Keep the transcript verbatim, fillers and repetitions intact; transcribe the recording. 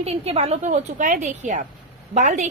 इनके बालों पे हो चुका है। देखिए आप बाल देखिए।